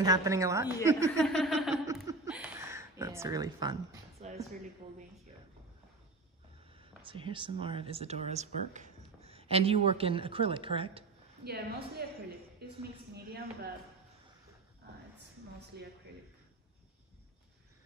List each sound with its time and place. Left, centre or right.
0.0 s a woman's voice: centre
0.8 s laughter: centre
6.7 s speech: centre
11.4 s a woman's voice: right
12.6 s a sound: right
15.7 s a woman's voice: right